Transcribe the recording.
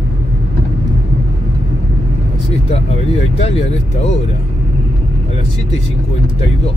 Así está Avenida Italia en esta hora, a las 7:52.